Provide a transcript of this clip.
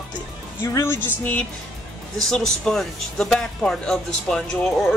You really just need this little sponge, the back part of the sponge, or